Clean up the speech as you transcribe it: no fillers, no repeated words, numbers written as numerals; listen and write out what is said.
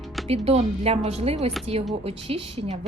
Піддон для можливості його очищення.